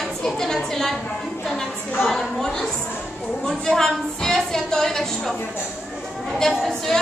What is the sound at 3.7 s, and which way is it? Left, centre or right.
A woman's voice, centre.